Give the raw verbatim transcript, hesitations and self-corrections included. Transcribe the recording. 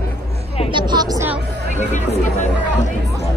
That pops out.